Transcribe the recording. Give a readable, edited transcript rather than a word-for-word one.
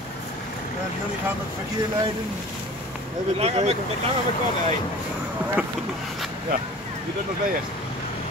En jullie gaan het verkeer leiden. Heb ik begrepen. Met lange met kort, hè. Ja, je doet nog best.